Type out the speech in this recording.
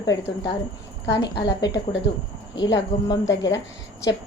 పెడుతుంటారు. కానీ అలా పెట్టకూడదు. ఇలా గుమ్మం దగ్గర.